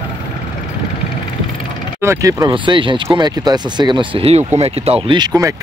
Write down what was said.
Aqui para vocês, gente, como é que tá essa seca nesse rio, como é que tá o lixo, como é que